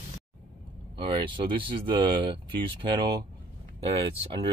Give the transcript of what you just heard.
Alright, so this is the fuse panel that's under